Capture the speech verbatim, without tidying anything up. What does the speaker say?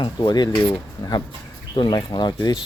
ตัวได้เร็วนะครับ ต้นไม้ของเราจะได้